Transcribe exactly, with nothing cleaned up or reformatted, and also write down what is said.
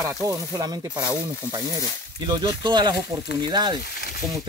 Para todos, no solamente para unos, compañeros. Y lo dio todas las oportunidades. Como usted.